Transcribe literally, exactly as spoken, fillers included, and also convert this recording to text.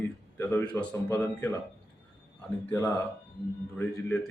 त्याचा विश्वास संपादन केला आणि त्याला धुळे जिल्ह्यातील.